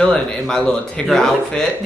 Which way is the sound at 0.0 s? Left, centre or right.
Centre.